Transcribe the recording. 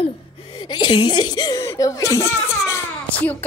Eu vi. Tinha o